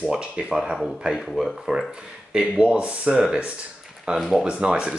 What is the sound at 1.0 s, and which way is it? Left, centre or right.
Speech, centre.